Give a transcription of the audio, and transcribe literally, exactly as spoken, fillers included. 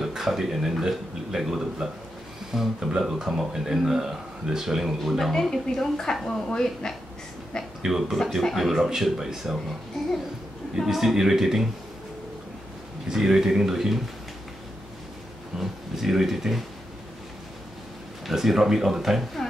Cut it and then let, let go the blood. Mm. The blood will come out and then uh, the swelling will go down. But then if we don't cut, will, will it like like It will it, it will rupture by itself. No? Is, is it irritating? Is it irritating to him? Hmm? Is it irritating? Does he rub it all the time?